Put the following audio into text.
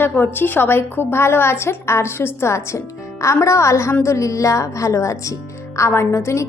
আশা করছি সবাই খুব ভালো আছেন আর সুস্থ আছেন। আমরাও আলহামদুলিল্লাহ ভালো আছি। আমার নতুন।